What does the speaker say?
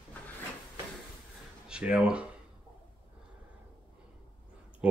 Shower.